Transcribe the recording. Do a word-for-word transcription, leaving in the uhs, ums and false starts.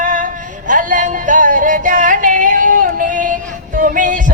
अलंकार जाणे तुम्ही.